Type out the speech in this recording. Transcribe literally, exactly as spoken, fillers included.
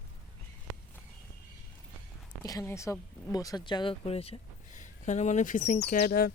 এখানে সব বসার জায়গা করেছে। এখানে মানে ফিশিং ক্যাট আর।